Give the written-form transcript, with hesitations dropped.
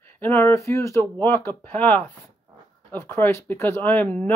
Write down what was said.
And I refuse to walk a path of Christ because I am